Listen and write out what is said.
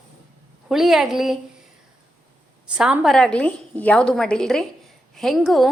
ಹುಳಿ ಆಗಲಿ ಸಾಂಬಾರಾಗಲಿ ಯಾವುದು ಮಾಡಿಲ್ರಿ. ಹೆಂಗೂ.